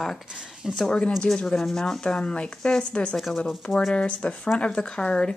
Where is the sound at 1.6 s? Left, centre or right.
Centre.